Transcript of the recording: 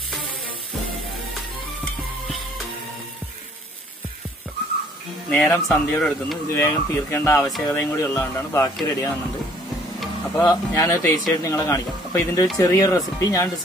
നേരം സന്ധ്യയോടെ എടുക്കുന്നു. ഇത് വേഗം തീർക്കേണ്ട ആവശ്യകതയും കൂടി ഉള്ളതുകൊണ്ടാണ് ബാക്കി റെഡിയാകുന്നുണ്ട്. അപ്പോൾ ഞാൻ ടേസ്റ്റ് ചെയ്തിട്ട് നിങ്ങളെ കാണിക്കാം. അപ്പോൾ ഇതിന്റെ ഒരു ചെറിയ റെസിപ്പി ഞാൻ